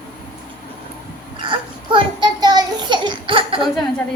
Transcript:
ফোনটা চলছে না। চলছে না, চালিয়ে।